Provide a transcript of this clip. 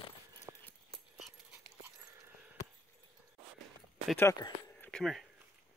Hey Tucker, come here.